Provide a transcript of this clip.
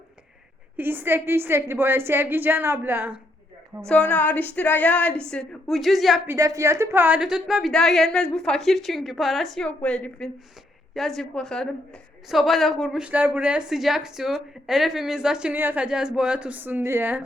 İstekli istekli boya Sevgi Can abla. Tamam. Sonra alıştır ayağı alışsın. Ucuz yap bir de, fiyatı pahalı tutma, bir daha gelmez bu fakir çünkü parası yok bu Elif'in. Yazık bakalım. Soba da kurmuşlar buraya, sıcak su. Elif'imin saçını yakacağız boya tutsun diye.